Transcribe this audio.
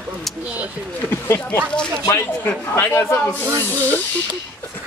Yeah. Mike, I got something sweet.